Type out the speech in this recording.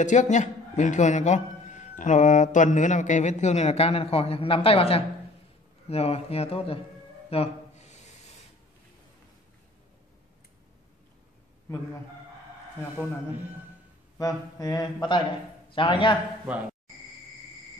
Trước nhá, bình thường nha con. Rồi tuần nữa là cái vết thương này là can này là khỏi, nắm tay vào xem. Rồi, nghe tốt rồi. Rồi. Mừng rồi. Là tốt rồi nhá. Vâng, thế bắt tay này. Chào anh nhá. Vâng.